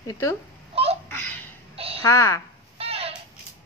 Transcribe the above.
Itu? H.